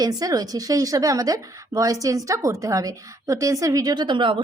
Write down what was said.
টেন্সে রয়েছে, সেই হিসাবে আমাদের ভয়েস চেঞ্জটা করতে হবে। তো টেন্সের ভিডিওটা তোমরা অবশ্যই।